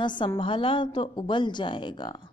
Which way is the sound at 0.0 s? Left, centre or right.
Centre.